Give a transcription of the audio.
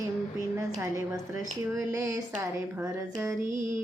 Pin झाले वस्त्र शिवले सारे भरजरी.